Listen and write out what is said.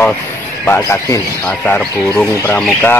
Pak Kasmin, Pasar Burung Pramuka.